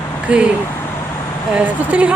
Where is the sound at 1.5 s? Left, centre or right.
Right.